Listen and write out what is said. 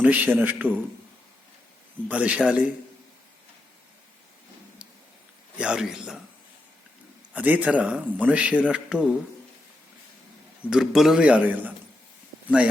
ಮನುಷ್ಯನಷ್ಟು ಬಲಶಾಲಿ ಯಾರೂ ಇಲ್ಲ. ಅದೇ ಥರ ಮನುಷ್ಯನಷ್ಟು ದುರ್ಬಲರು ಯಾರೂ ಇಲ್ಲ. ನಾ.